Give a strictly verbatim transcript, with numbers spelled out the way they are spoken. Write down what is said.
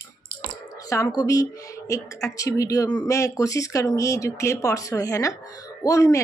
शाम को भी एक अच्छी वीडियो मैं कोशिश करूँगी, जो क्ले पॉट्स है ना वो भी मैं।